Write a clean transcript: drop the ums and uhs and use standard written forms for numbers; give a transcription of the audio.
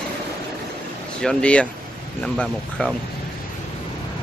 John Deere 5310.